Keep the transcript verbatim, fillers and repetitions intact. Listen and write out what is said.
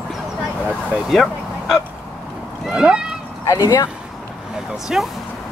Voilà, très bien. Hop. Voilà. Allez, viens. Attention.